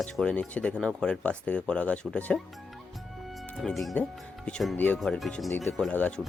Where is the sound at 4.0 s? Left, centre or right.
Left.